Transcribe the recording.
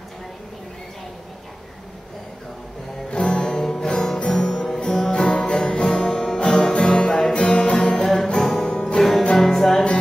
จะมาเล่นเพลงไว้ใจให้กันค่ะ แต่ก่อนแต่ไร เอาไป ถึงคำสัญ